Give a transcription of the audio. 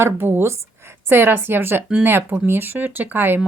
Арбуз. Цей раз я вже не помішую, чекаємо.